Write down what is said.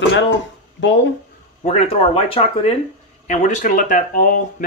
The metal bowl, we're going to throw our white chocolate in, and we're just going to let that all melt.